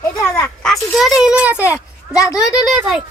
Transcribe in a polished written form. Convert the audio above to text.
এই দেখা যা কাশি দুইটা হিনুই আছে, যা দুইটা লয়ে যাই।